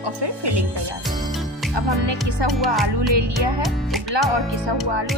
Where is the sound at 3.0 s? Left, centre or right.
Right.